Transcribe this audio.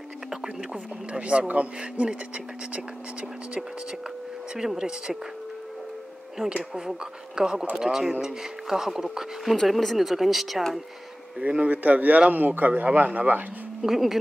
Akwintu uri kuvuga ndabizi wowe. Nyine ceceka, ceceka, ceceka, ceceka, ceceka. Sibyo mure, ceceka. Ntongere kuvuga. Ngaho haguruka tugende. Ngaho haguruka. Mu nzu harimo n'izindi nzoga nyinshi cyane. Ibintu bitabyara muka biha abana bacu. Ngwino.